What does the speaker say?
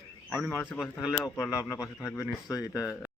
আপনি মানুষের পাশে থাকলে ওপরওয়ালা আপনার পাশে থাকবে নিশ্চয়ই, এটা।